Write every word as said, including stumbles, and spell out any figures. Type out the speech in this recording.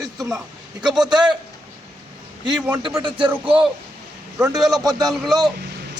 ఇస్తున్నా. ఇకపోతే ఈ ఒంటిమిట్ట చెరువుకు రెండు వేల పద్నాలుగులో.